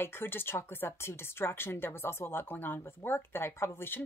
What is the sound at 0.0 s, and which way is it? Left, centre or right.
Speech, left.